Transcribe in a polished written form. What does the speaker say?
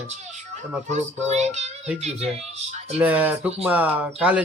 એમાં થોડુંક થઈ ગયું છે. એટલે ટૂંકમાં કાલે.